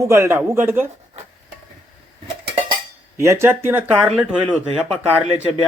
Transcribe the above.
उघडा उघड ग. याच्यात तिनं कारलं ठेवलं होतं. ह्या पा कारल्याच्या बिया.